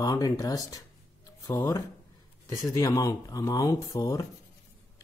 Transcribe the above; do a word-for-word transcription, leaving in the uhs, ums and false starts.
Compound interest for, this is the amount, amount for.